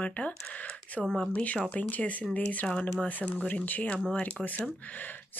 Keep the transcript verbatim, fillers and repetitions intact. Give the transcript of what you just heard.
So mummy shopping చేసింది శ్రావణ మాసం గురించి అమ్మవారి కోసం.